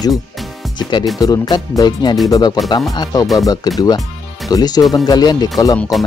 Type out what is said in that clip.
Jika diturunkan, baiknya di babak pertama atau babak kedua? Tulis jawaban kalian di kolom komentar.